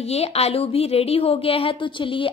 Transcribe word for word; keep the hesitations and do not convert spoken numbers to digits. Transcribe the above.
ये आलू भी रेडी हो गया है। तो चलिए।